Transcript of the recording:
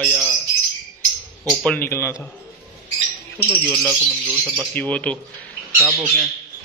या ओपल निकलना था। चलो जो अल्लाह को मंजूर था, बाकी वो तो ख़राब हो गए।